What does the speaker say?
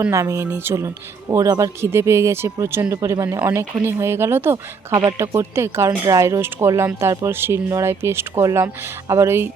নামিয়ে নিই চলুন। ওর আবার খিদে পেয়ে গেছে প্রচণ্ড পরিমাণে, অনেকক্ষণই হয়ে গেল তো খাবারটা করতে, কারণ ড্রাই রোস্ট করলাম, তারপর শিলনোড়ায় পেস্ট করলাম, আবার ওই।